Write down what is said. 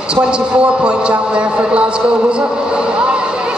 24-point jam there for Glasgow, was it?